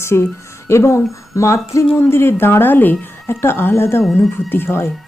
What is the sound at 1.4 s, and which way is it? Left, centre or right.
Speech, left.